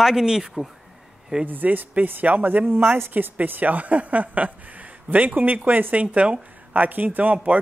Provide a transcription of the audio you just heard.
Magnífico. Eu ia dizer especial, mas é mais que especial. Vem comigo conhecer então, aqui então a porta.